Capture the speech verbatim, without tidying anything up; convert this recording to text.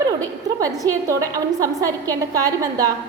അവരോട് ഇത്ര പരിചയത്തോടെ അവൻ സംസാരിക്കേണ്ട കാര്യമെന്താ?